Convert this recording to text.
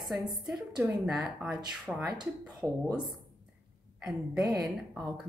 So instead of doing that, I try to pause and then I'll